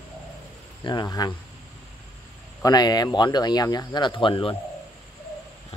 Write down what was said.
Rất là hằng. Con này em bón được anh em nhé, rất là thuần luôn.